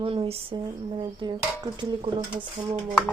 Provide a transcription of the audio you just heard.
হইছে, মানে টোটালি কোনো হেসামো।